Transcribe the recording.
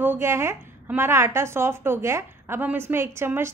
हो गया है, हमारा आटा सॉफ्ट हो गया है। अब हम इसमें 1 चम्मच